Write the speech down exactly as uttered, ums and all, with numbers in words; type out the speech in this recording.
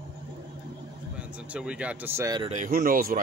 Until we got to Saturday. Who knows what I